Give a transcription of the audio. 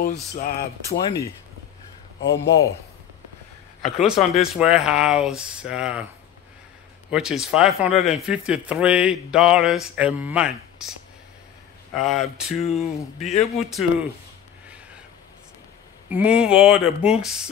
20 or more. I closed on this warehouse, which is $553 a month, to be able to move all the books.